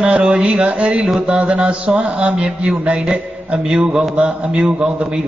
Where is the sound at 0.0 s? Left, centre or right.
Right.